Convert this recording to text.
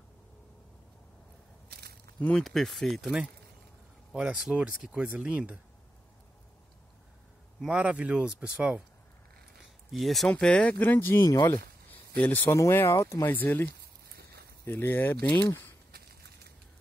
Muito perfeito, né? Olha as flores, que coisa linda. Maravilhoso, pessoal. E esse é um pé grandinho, olha. Ele só não é alto, mas ele é bem.